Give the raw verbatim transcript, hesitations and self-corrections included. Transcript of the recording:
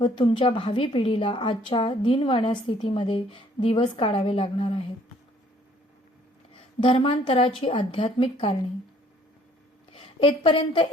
व तुमच्या भावी पिढीला आजच्या दीनवाण्या स्थितीमध्ये दिवस काढावे लागणार आहेत. धर्मांतराची आध्यात्मिक कारणे. येथपर्यंत.